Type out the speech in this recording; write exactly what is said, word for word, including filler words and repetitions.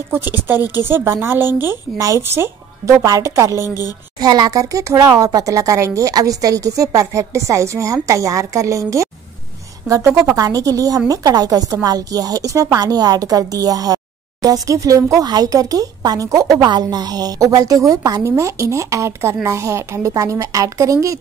कुछ इस तरीके से बना लेंगे, नाइफ से दो पार्ट कर लेंगे, फैला करके थोड़ा और पतला करेंगे। अब इस तरीके से परफेक्ट साइज में हम तैयार कर लेंगे। गट्टों को पकाने के लिए हमने कढ़ाई का इस्तेमाल किया है। इसमें पानी ऐड कर दिया है। गैस की फ्लेम को हाई करके पानी को उबालना है। उबलते हुए पानी में इन्हें ऐड करना है। ठंडे पानी में ऐड करेंगे।